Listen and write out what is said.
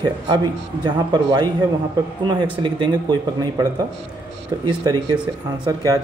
अब जहाँ पर y है वहाँ पर पुनः x लिख देंगे, कोई फर्क नहीं पड़ता। तो इस तरीके से आंसर क्या।